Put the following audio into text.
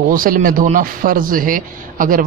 गुस्ल में धोना फ़र्ज़ है। अगर।